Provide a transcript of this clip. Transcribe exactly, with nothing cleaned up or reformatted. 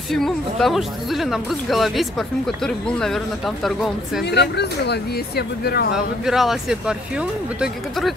Парфюмом, потому что Зуля набрызгала весь парфюм, который был, наверное, там в торговом центре. Не набрызгала весь, я выбирала. Выбирала себе парфюм, в итоге который